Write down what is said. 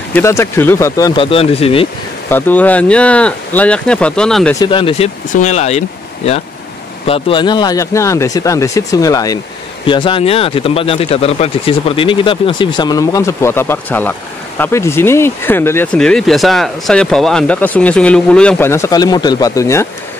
Kita cek dulu batuan-batuan di sini. Batuannya layaknya batuan andesit-andesit sungai lain, ya. Batuannya layaknya andesit-andesit sungai lain. Biasanya di tempat yang tidak terprediksi seperti ini kita masih bisa menemukan sebuah tapak jalak. Tapi di sini Anda lihat sendiri, biasa saya bawa Anda ke sungai-sungai Lukulu yang banyak sekali model batunya.